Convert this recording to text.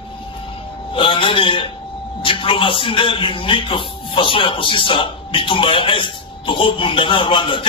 Nani, diplomatie nde l'unique façon ya kosisa bitumba ya Est. Tokobunda na Rwanda te.